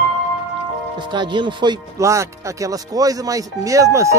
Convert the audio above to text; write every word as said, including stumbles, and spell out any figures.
A pescadinha não foi lá aquelas coisas, mas mesmo assim.